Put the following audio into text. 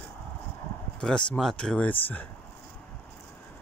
Просматривается.